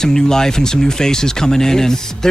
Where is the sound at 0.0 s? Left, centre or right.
Centre.